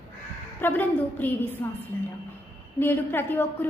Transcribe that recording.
ప్రభునందు ప్రియ విశ్వాసులారా, నేడు ప్రతి ఒక్కరూ.